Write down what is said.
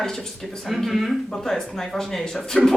Wszystkie piosenki, bo to jest najważniejsze w tym.